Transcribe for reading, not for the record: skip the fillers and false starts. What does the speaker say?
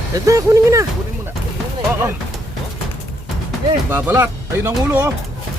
Ito, kunin niyo na. Kunin mo na. Oo. Babalat. Ayun ang ulo, oh.